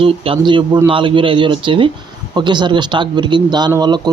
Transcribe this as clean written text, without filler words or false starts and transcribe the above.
అందరూ ఎప్పుడు 4,000 5,000 వచ్చేది, ఒకేసారిగా స్టాక్ పెరిగింది. దానివల్ల.